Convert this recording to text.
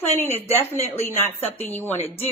Planning is definitely not something you want to do.